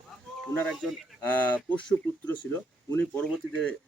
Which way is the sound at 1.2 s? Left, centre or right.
Centre.